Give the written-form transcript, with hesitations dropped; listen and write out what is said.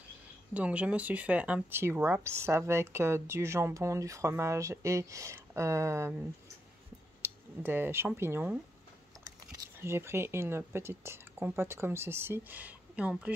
Donc je me suis fait un petit wraps avec du jambon, du fromage et des champignons. J'ai pris une petite compote comme ceci et en plus.